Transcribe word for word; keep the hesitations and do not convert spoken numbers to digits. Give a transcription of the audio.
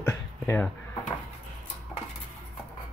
Yeah.